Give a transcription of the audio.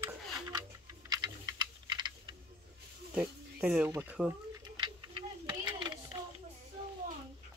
They look cool.